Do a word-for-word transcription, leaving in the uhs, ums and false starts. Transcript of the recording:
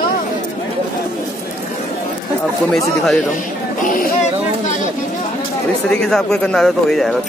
आपको मैं इसे दिखा देता हूँ और इस तरीके से आपको एक अंदाज़ा तो हो ही जाएगा।